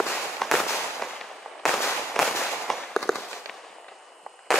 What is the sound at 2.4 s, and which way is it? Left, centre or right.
Firecracker, centre.